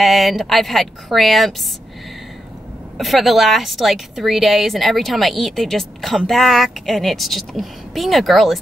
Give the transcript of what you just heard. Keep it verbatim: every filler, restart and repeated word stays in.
And I've had cramps for the last like three days, and every time I eat they just come back, and it's just, being a girl is